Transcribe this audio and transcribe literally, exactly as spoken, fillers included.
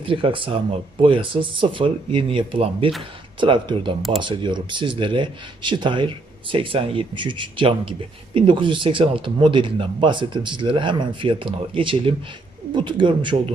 Elektrik aksamı, boyası sıfır, yeni yapılan bir traktörden bahsediyorum sizlere. Steyr seksen yetmiş üç cam gibi. bin dokuz yüz seksen altı modelinden bahsettim sizlere. Hemen fiyatına geçelim. Bu görmüş olduğunuz